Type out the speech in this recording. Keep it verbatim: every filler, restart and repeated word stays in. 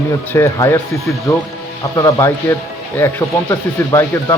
হচ্ছে হায়ার সিসির যোগ। আপনারা বাইকের একশো পঞ্চাশ সিসির বাইকের দাম।